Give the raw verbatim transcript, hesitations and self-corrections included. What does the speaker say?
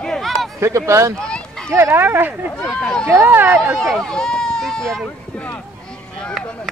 Kick it, Ben. Good, all right. Good. Okay. Who's the other?